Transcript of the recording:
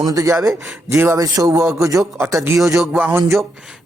উন্নতি যাবে, যেভাবে সৌভাগ্য যোগ অর্থাৎ গৃহযোগ, বাহন যোগ।